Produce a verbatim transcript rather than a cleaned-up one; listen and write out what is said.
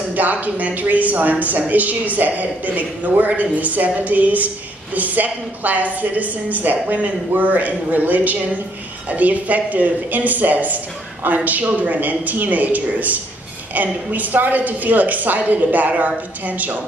Documentaries on some issues that had been ignored in the seventies, the second-class citizens that women were in religion, uh, the effect of incest on children and teenagers. And we started to feel excited about our potential.